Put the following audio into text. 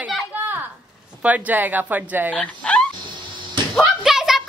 फट जाएगा, फट जाएगा। Hope guys.